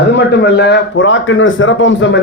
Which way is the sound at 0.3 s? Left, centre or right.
Left.